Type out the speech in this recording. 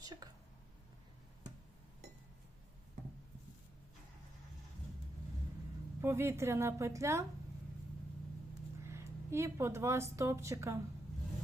Повітряна петля і по два стовпчика.